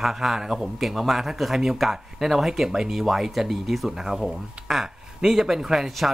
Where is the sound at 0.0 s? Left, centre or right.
Centre.